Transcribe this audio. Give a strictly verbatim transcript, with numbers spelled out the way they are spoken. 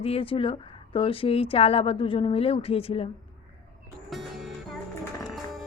দিয়েছিল, তো সেই চাল আবার দুজনে মিলে উঠিয়েছিলাম।